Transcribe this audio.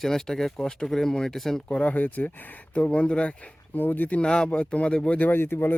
চ্যানেলটাকে কষ্ট করে মনিটাইজেশন করা হয়েছে। তো বন্ধুরা, ও যদি না তোমাদের বৈধ ভাই যদি বলে।